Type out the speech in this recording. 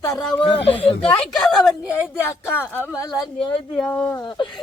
करावं, काय करावं? न्याय द्या का आम्हाला, न्याय द्यावं.